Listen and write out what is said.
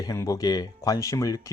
행복에 관심을.